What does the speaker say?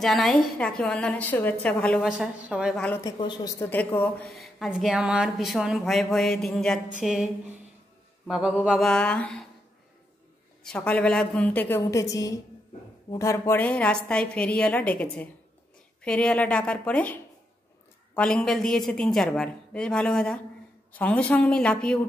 জানাই রাখি বন্ধনের শুভেচ্ছা, ভালোবাসা। সবাই ভালো থেকো, সুস্থ থেকো। আজকে আমার ভীষণ ভয়ে ভয়ে দিন যাচ্ছে। বাবা গো বাবা, সকালবেলা ঘুম থেকে উঠেছি, উঠার পরে রাস্তায় ফেরিওয়ালা ডেকেছে। ফেরিওয়ালা ডাকার পরে কলিং বেল দিয়েছে 3-4 বার, বেশ ভালো কথা। সঙ্গে সঙ্গে আমি লাফিয়ে।